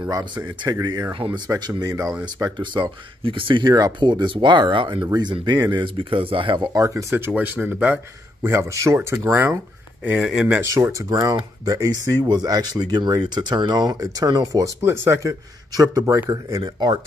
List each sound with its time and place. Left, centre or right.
0.4 s speech: right
1.2 s speech: right
1.6 s speech: right
4.0 s speech: right
5.7 s speech: right
6.9 s speech: right
7.3 s speech: centre
8.5 s speech: right
10.1 s speech: centre
10.6 s speech: right
14.8 s speech: right
15.7 s speech: right
16.6 s speech: right